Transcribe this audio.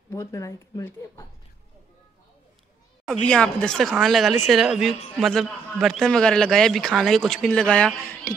बहुत बनाई मिलती है। अभी यहाँ पे दस्तरखान लगा ले सिर्फ, अभी मतलब बर्तन वगैरह लगाया, अभी खाना के कुछ भी नहीं लगाया, ठीक।